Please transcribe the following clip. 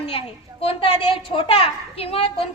आहे. कोणता देव छोटा किंवा कोणता.